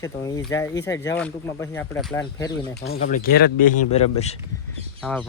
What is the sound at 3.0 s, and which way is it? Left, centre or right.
Speech, left.